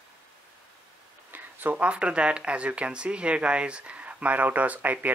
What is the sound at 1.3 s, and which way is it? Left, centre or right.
Speech, right.